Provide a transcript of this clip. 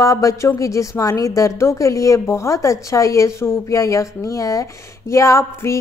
बच्चों की जिस्मानी दर्दों के लिए बहुत अच्छा ये सूप या यखनी है। ये आप।